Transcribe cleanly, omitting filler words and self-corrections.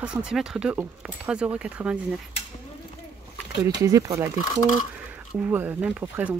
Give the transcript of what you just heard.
3 cm de haut pour 3,99 €. Vous pouvez l'utiliser pour de la déco ou même pour présenter.